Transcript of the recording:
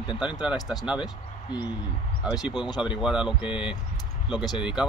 Intentar entrar a estas naves y a ver si podemos averiguar a lo que se dedicaban.